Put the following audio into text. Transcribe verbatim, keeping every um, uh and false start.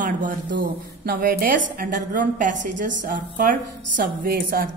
ಮಾಡಬಾರ್ದು. Nowadays, underground passages are called subways. Are.